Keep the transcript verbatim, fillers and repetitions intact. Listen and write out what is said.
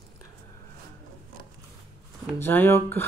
যাই হোক।